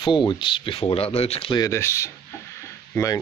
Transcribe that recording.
Forwards before that though to clear this mount.